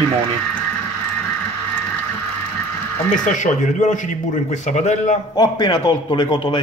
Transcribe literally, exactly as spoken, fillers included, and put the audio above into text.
Limoni. Ho messo a sciogliere due noci di burro in questa padella, ho appena tolto le cotolette.